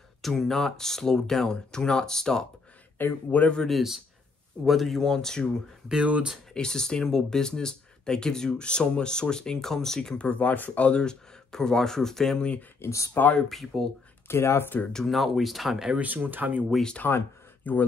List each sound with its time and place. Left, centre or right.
0.2 s speech: centre
3.0 s speech: left
3.6 s speech: centre
6.5 s speech: centre
10.2 s speech: left; by 12.4 s centre
12.8 s speech: left
13.5 s speech: centre
14.2 s speech: left
14.9 s speech: centre
15.1 s speech: centre
16.0 s speech: right
17.0 s speech: left